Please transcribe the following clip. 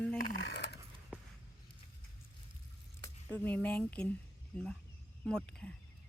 เลยค่ะ ลูกนี้แมงกิน เห็นปะ หมดค่ะ